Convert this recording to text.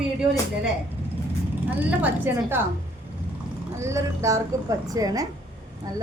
വീഡിയോയിലില്ലല്ലേ? നല്ല പച്ചയാണ് കേട്ടോ. നല്ലൊരു ഡാർക്ക് പച്ചയാണ്. നല്ല.